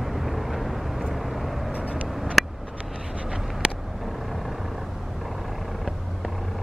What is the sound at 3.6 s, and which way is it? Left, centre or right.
Vehicle, right.